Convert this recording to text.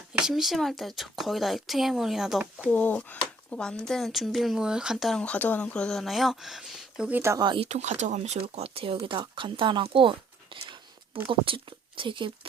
심심할 때 거기다 액체괴물이나 넣고 뭐 만드는 준비물 간단한 거 가져가는 그러잖아요. 여기다가 이 통 가져가면 좋을 것 같아요. 여기다 간단하고 무겁지도 되게.